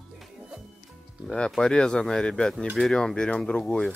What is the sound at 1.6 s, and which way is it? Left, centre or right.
Speech, centre.